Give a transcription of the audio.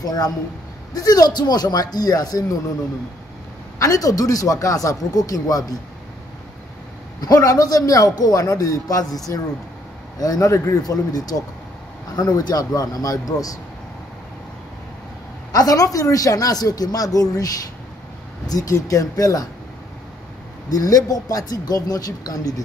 For am o. This is not too much for my ear. I say no, no, no, no, no. I need to do this waka as Aproko King wey I be. Una know say me and Okowa no dey pass the same road. No dey gree follow me dey talk. I no know wetin I do am, na my bros. As I no fit reach am now, I say okay, ma go reach Dickson Ken Pela, the Labour Party governorship candidate.